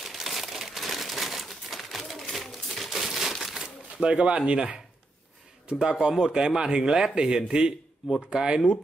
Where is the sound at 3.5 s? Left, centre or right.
Centre.